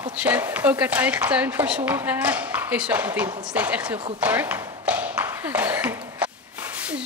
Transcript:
Ook uit eigen tuin voor Zora. Heeft ze wel verdiend, want ze deed echt heel goed hoor.